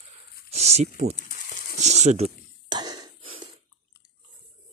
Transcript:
Siput sedut.